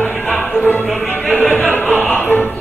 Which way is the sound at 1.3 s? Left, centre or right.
Left.